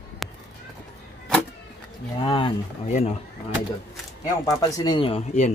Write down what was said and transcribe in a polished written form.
Yan. O yan o, mga idol. Ngayon kung papansinin nyo, yan.